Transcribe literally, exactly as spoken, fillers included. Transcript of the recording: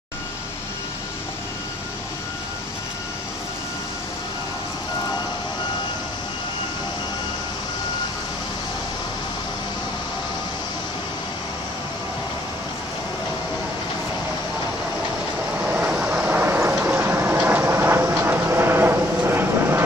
(no speech)